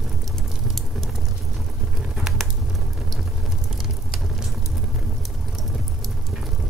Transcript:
(no speech)